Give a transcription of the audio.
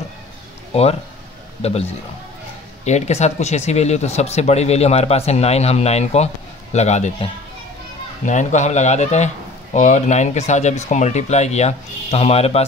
और 00। 8 के साथ कुछ ऐसी वैल्यू, तो सबसे बड़ी वैल्यू हमारे पास है 9, हम 9 को लगा देते हैं, 9 को हम लगा देते हैं और 9 के साथ जब इसको मल्टीप्लाई किया तो हमारे पास।